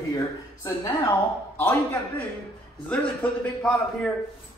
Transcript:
Here. So now, all you've got to do is literally put the big pot up here.